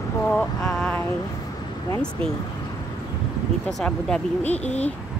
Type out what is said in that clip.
Po ay Wednesday dito sa Abu Dhabi, UAE.